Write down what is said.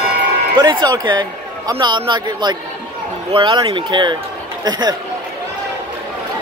But it's okay. I'm not like where I don't even care.